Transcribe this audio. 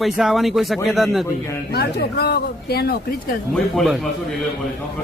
પૈસા આવવાની કોઈ શક્યતા જ નથી. મારો છોકરો ત્યાં નોકરી જ કરે. હું પોલીસમાં છું, રેલવે પોલીસમાં.